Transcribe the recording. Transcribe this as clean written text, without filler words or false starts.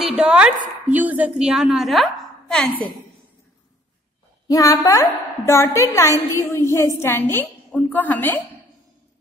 The dots, use a crayon or a pencil. यहाँ पर dotted line दी हुई है स्टैंडिंग, उनको हमें।